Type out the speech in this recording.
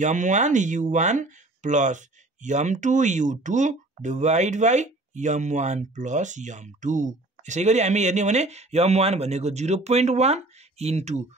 M1 U1 plus M2 U2 divide by M1 plus M2। यसै गरी हामी हेर्ने हो भने M1 भनेको 0.1 इन्टु।